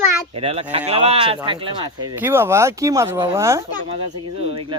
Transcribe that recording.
এটা হলো খাকলা মাছ, খাকলা মাছ। এই যে। কি বাবা, কি মাছ বাবা? হ্যাঁ? ছোট মাছ আছে কিছু, এগুলা।